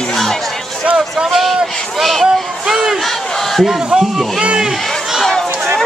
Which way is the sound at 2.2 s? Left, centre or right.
Centre.